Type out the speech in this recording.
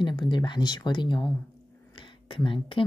분들 많으시거든요. 그만큼.